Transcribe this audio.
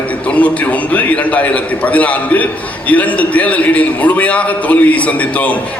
91, 2014 இரண்டு தேர்தல்களில் முழுமையாக தோல்வியை சந்தித்தோம்.